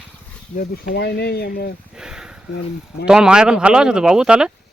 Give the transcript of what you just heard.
যেহেতু সময় নেই আমরা। তোমার মা এখন ভালো আছে তো বাবু তাহলে?